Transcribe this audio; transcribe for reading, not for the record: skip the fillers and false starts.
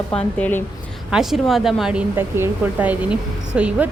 ಅಂತೇಳಿ ಆಶೀರ್ವಾದ ಮಾಡಿ ಅಂತ ಕೇಳ್ಕೊಳ್ತಾ ಇದ್ದೀನಿ. ಸೊ ಇವತ್ತು.